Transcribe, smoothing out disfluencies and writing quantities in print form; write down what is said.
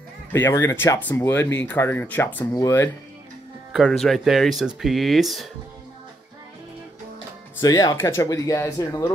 But yeah, we're gonna chop some wood. Me and Carter are gonna chop some wood. Carter's right there. He says peace. So yeah, I'll catch up with you guys here in a little.